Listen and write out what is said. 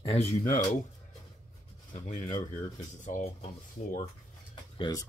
As you know, I'm leaning over here because it's all on the floor because